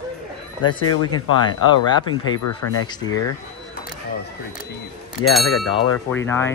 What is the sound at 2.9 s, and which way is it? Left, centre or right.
Speech, centre.